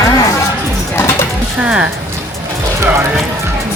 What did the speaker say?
ค่ะ